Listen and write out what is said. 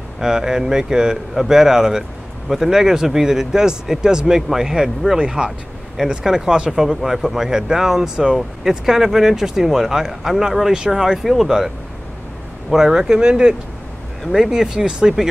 and make a bed out of it. But the negatives would be that it does make my head really hot, and it's kind of claustrophobic when I put my head down, so it's kind of an interesting one. I'm not really sure how I feel about it. Would I recommend it? Maybe if you sleep at